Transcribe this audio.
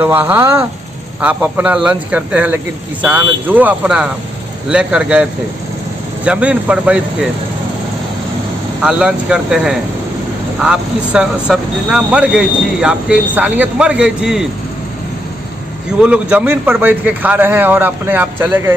वहाँ आप अपना लंच करते हैं, लेकिन किसान जो अपना लेकर गए थे जमीन पर बैठ के लंच करते हैं। आपकी संवेदना मर गई थी, आपके इंसानियत मर गई थी कि वो लोग जमीन पर बैठ के खा रहे हैं और अपने आप चले गए।